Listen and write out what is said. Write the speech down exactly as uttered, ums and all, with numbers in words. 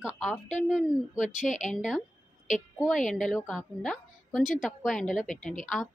ఇంకా ఆఫ్టర్నూన్ వచ్చే ఎండ ఎక్కువ ఎండలో కాకుండా కొంచెం తక్కువ ఎండలో పెట్టండి. ఆఫ్టర్.